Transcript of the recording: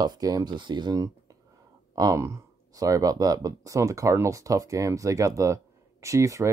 Tough games this season. Sorry about that, but some of the Cardinals' tough games, they got the Chiefs,